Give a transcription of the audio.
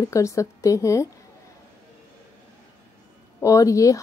कर सकते हैं। और ये।